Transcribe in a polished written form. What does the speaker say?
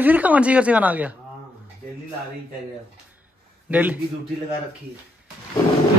फिर कौन सी घर से खाना आ गया? हाँ, डेली ला रही है। डेली की ड्यूटी लगा रखी है।